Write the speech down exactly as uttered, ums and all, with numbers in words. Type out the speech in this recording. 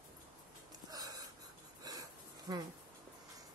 Hmm.